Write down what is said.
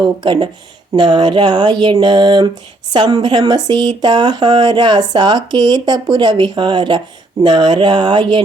ನಾರಾಯಣ. ಸಂಭ್ರಮ ಸೀತಾಹಾರ ಸಾಕೇತಪುರ ವಿಹಾರ ನಾರಾಯಣ.